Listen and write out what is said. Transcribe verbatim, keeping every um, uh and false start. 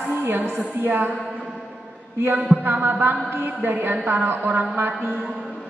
Yang setia, yang pertama bangkit dari antara orang mati.